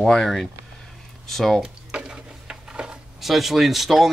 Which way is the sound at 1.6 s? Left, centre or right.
Centre.